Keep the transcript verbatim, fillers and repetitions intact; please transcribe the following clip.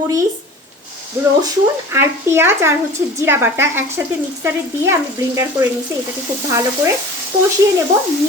মরিচ, রসুন আর পেঁয়াজ আর হচ্ছে জিরা বাটা একসাথে মিক্সারে দিয়ে আমি ব্লেন্ডার করে নিছি। এটাকে খুব ভালো করে কষিয়ে নেব।